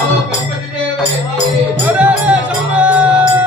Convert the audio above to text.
गणपती देवेची. अरे.